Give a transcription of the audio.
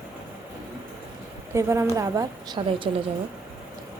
তো এবার আমরা আবার সাদায় চলে যাব।